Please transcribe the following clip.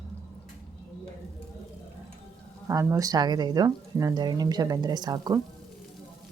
Almost ಆಗಿದೆ ಇದು. ಇನ್ನೊಂದು 2 ನಿಮಿಷ ಬೆಂದರೆ ಸಾಕು.